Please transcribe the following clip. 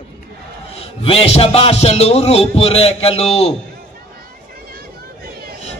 వేషభాషలు రూపురేఖలు.